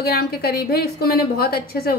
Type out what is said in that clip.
ग्राम के करीब है। इसको मैंने बहुत अच्छे से